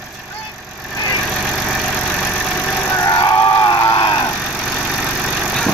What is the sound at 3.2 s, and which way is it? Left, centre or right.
Vehicle, left.